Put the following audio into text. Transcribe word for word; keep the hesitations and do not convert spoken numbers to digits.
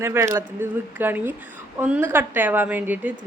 വെള്ളത്തിന്റെ നിൽക്കുകയാണെങ്കിൽ ഒന്ന് കട്ടയാവാൻ വേണ്ടിയിട്ട്.